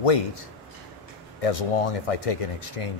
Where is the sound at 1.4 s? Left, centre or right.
Left.